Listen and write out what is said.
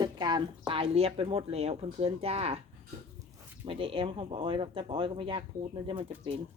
จัดการตายเรียบไปหมดแล้วเพื่อนๆจ้า ไม่ได้แอมของป้าอ้อยหรอกแต่ป้าอ้อยก็ไม่อยากพูดนะเดี๋ยวมันจะเป็น